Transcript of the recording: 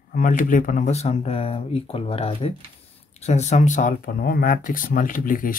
Multiply பண்ணும்போது some equal வராது. So இந்த சம் சால்வ் பண்ணுவோம். Matrix multiplication.